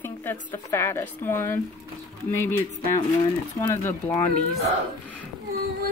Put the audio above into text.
Think that's the fattest one. Maybe it's that one. It's one of the blondies.